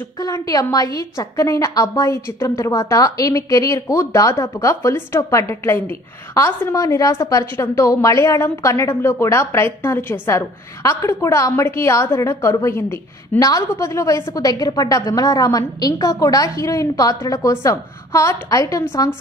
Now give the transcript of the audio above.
చుక్కలాంటి అమ్మాయి చక్కనైన అబ్బాయి చిత్రం తరువాత ఈమె కెరీర్ కు దాదాపుగా ఫుల్ స్టాప్ పడ్డట్లయింది. ఆ సినిమా నిరాశపరచడంతో మలయాళం, కన్నడంలో కూడా ప్రయత్నాలు చేశారు. అక్కడ కూడా అమ్మడికి ఆదరణ కరువయ్యింది. 4 పదుల వయసుకు దగ్గర పడ్డ విమలారామన్ ఇంకా కూడా హీరోయిన్ పాత్రల కోసం hot item songs.